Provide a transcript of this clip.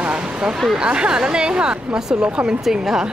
ก็คืออาหารนั่นเองค่ะ มาสู่โลกความเป็นจริงนะคะ